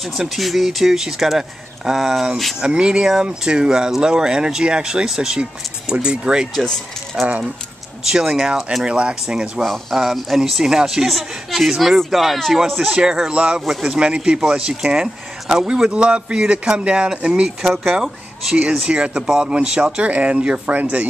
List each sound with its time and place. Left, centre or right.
0.2 s speech: centre
2.6 s a man's voice: centre
8.8 s a man's voice: right
9.6 s speech: centre
13.3 s a man's voice: centre
17.6 s a man's voice: centre